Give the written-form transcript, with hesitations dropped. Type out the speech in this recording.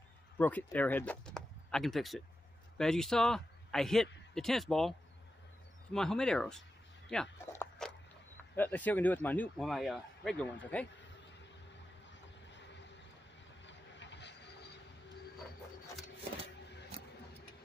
Broke the arrowhead, but I can fix it. But as you saw, I hit the tennis ball with my homemade arrows. Yeah. Let's see what I can do with my regular ones, okay?